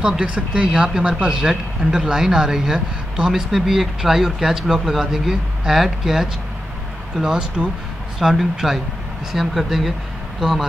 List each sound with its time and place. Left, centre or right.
0.0 s speech: centre